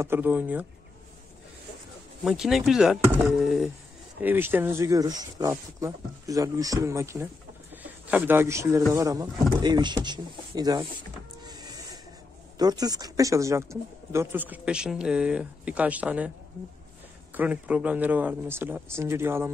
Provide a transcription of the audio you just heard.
Da oynuyor. Makine güzel. Ev işlerinizi görür rahatlıkla. Güzel, güçlü bir makine. Tabi daha güçlüleri de var ama bu ev işi için ideal. 445 alacaktım. 445'in birkaç tane kronik problemleri vardı. Mesela zincir yağlama.